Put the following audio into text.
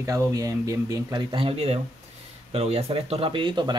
Bien, bien, bien claritas en el video. Pero voy a hacer esto rapidito para